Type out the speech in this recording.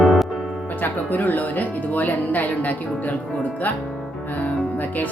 അപ്പോൾ ചക്കക്കുരു ഉള്ളവർ ഇതുപോലെ എന്തായാലും ഉണ്ടാക്കി കുട്ടികൾക്ക് കൊടുക്കുക. വെക്കേഷൻ.